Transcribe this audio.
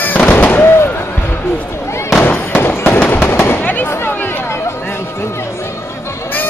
Tady stojí. Ne, už není.